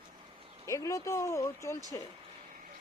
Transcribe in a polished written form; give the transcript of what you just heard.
এগুলো তো চলছে।